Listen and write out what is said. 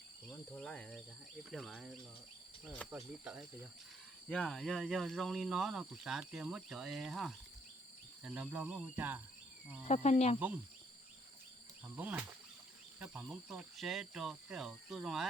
Kuv muab nthuav laib ib pliag mas los koj hlib tawm. Yog zoo li no no kuv xav tias muab cov es ha, cov ntawd nplog muab hu cas? Pham npoob, pham npoob na, cov pham npoob tuaj tseb rau tej zaum tuaj zoo.